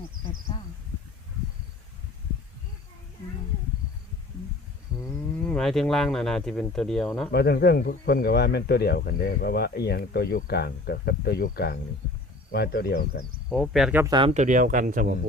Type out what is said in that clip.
689 หมายถึงล่างน่ะน่าจะเป็นตัวเดียวเนาะ บ่ถึงเรื่องเพิ่นก็ว่าแม่นตัวเดียวกันเด้เพราะว่าอีหยังตัวอยู่กลางกับตัวอยู่กลางนี่ว่าตัวเดียวกัน โอ้8กับ3ตัวเดียวกันสมบู